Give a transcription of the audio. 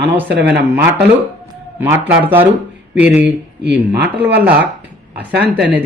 అనవసరమైన మాటలు మాట్లాడతారు. వీరి ఈ మాటల వల్ల అశాంతి అనేది.